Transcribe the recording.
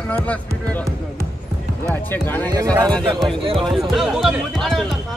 अच्छे गाना के साथ।